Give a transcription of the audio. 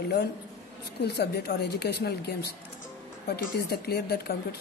Learn school subject or educational games. But it is the clear that computer